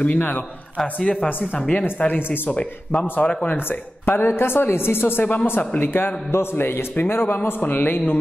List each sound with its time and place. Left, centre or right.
0.0 s speech: left
0.7 s speech: centre
1.7 s speech: left
2.5 s speech: left
4.0 s a man's voice: left
5.2 s a man's voice: left